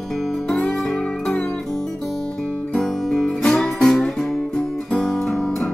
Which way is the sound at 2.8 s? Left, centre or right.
Centre.